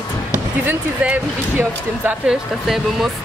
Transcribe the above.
Die sind dieselben wie hier auf dem Sattel, dasselbe Muster.